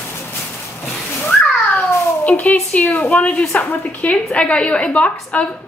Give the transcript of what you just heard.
Wow. In case you want to do something with the kids, I got you a box of